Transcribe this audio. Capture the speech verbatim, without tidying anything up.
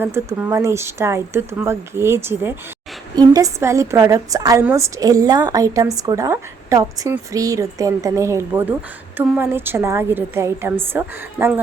ಅಂತೂ ತುಂಬಾ ಇಷ್ಟ ಆಯಿತು. ತುಂಬ ಗೇಜ್ ಇದೆ. Indus valley products almost ಎಲ್ಲ ಐಟಮ್ಸ್ ಕೂಡ ಟಾಕ್ಸಿನ್ ಫ್ರೀ ಇರುತ್ತೆ ಅಂತಲೇ ಹೇಳ್ಬೋದು. ತುಂಬಾ ಚೆನ್ನಾಗಿರುತ್ತೆ ಐಟಮ್ಸು. ನಂಗೆ.